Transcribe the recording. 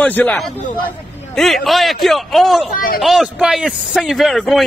Longe lá. E olha aqui, ó, ó os pais sem vergonha.